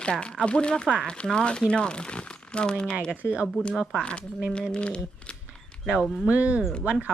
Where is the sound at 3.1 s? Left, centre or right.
Right.